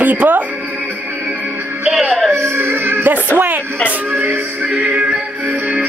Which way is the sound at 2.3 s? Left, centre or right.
Right.